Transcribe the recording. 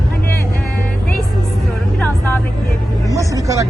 Hani değişsin istiyorum. Biraz daha bekleyebilirim. Nasıl bir karakter?